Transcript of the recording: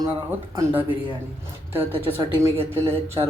आहोत अंडा बिर्याणी. तर त्याच्यासाठी मी घेतलेले आहेत चार.